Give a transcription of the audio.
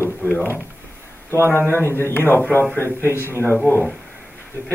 없고요. 또 하나는 이제 inappropriate pacing이라고.